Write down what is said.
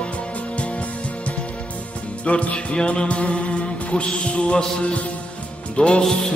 Dört yanım pusulası dost.